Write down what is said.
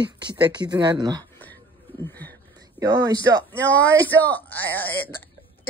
切った傷があるの。よいしょ、よいしょ。